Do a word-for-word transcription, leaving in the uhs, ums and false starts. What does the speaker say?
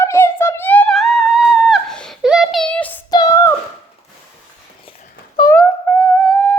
Zabiera, zabiera! Lepiej już stop!